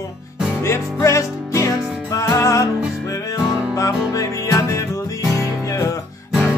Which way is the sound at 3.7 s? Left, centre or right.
Left.